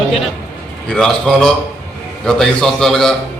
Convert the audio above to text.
ఈ రాష్ట్రంలో గత 5 సంవత్సరాలుగా